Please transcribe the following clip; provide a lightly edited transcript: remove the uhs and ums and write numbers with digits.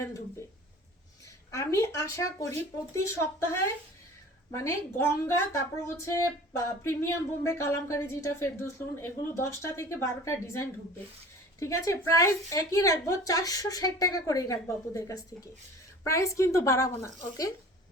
ঢুকবে। আমি আশা করি প্রতি সপ্তাহে মানে গঙ্গা, তারপর হচ্ছে প্রিমিয়াম বোম্বে কালামকারি যেটা ফেরদৌস লোন, এগুলো 10টা থেকে 12টা ডিজাইন ঢুকবে, ঠিক আছে? প্রাইস একই রাখবো, 460 টাকা করেই রাখবো আপুদের কাছ থেকে, প্রাইস কিন্তু বাড়াবো না, ওকে?